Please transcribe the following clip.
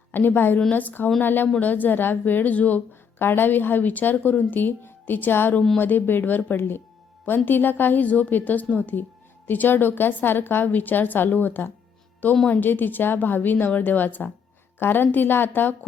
आणि बाहेरूनच खाऊन आल्यामुळं जरा वेळ झोप काढावी हा विचार करून ती तिच्या रूममध्ये बेडवर पडली. पण तिला काही झोप येतच नव्हती. तिच्या डोक्यात सारखा विचार चालू होता, तो म्हणजे तिच्या भावी नवरदेवाचा. कारण तिला आता खूप.